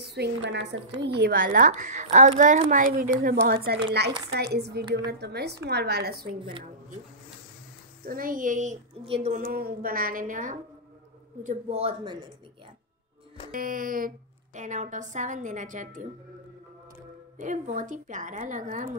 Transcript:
Swing बना सकती हूँ ये वाला। अगर हमारे वीडियो में बहुत सारे लाइक्स आए इस वीडियो में तो मैं स्मॉल वाला स्विंग बनाऊंगी। तो ना ये दोनों बनाने में मुझे बहुत मेहनत लगी है। मैं 10 आउट ऑफ 7 देना चाहती हूँ। मेरे बहुत ही प्यारा लगा।